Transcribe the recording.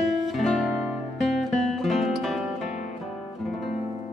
(no speech)